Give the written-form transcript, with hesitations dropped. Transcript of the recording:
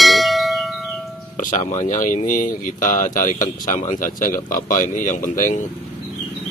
Ini persamaannya ini kita carikan persamaan saja, nggak apa-apa ini, yang penting.